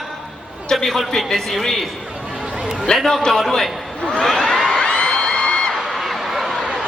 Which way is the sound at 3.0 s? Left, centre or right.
Centre.